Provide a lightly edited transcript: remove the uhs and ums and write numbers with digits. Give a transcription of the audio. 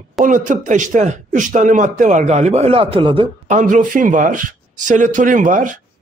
Onu tıpta işte 3 tane madde var galiba, öyle hatırladım. Androfin var, serotonin var.